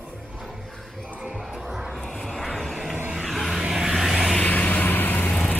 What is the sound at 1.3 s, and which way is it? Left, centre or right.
Music, centre.